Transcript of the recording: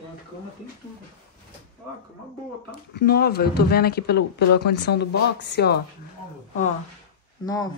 Tem a cama, tem tudo. Ó, cama boa, tá? Nova, eu tô vendo aqui pela condição do box, ó. Nova. Ó, nova.